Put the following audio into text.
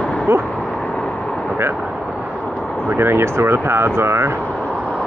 Ooh. Okay. So getting used to where the pads are.